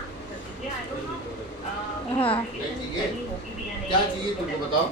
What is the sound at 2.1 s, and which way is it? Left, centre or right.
Speech, left.